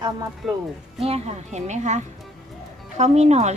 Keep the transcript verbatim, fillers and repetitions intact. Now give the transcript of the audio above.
เอามาปลูกเนี่ยค่ะ เห็นไหมคะ เขามีหน่อ